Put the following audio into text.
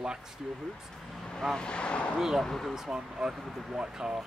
Black steel hoops. I really like the look of this one. I reckon with the white car,